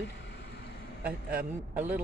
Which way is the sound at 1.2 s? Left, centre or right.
Centre.